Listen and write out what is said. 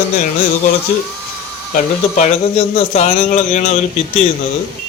തന്നെയാണ്. ഇത് കുറച്ച് കണ്ടിട്ട് പഴക്കം ചെന്ന സ്ഥാനങ്ങളൊക്കെയാണ് അവർ ഫിറ്റ് ചെയ്യുന്നത്.